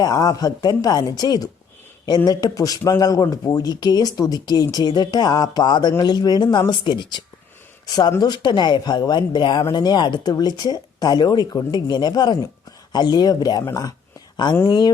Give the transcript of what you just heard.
ആ ഭക്തൻ പാനം ചെയ്തു. എന്നിട്ട് പുഷ്പങ്ങൾ കൊണ്ട് പൂജിക്കുകയും സ്തുതിക്കുകയും ചെയ്തിട്ട് ആ പാദങ്ങളിൽ വീണ് നമസ്കരിച്ചു. സന്തുഷ്ടനായ ഭഗവാൻ ബ്രാഹ്മണനെ അടുത്ത് വിളിച്ച് തലോടിക്കൊണ്ട് ഇങ്ങനെ പറഞ്ഞു: അല്ലയോ ബ്രാഹ്മണ, അങ്ങയുടെ